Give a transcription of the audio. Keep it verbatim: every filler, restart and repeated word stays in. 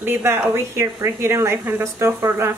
Leave that over here preheating like on the stove for uh,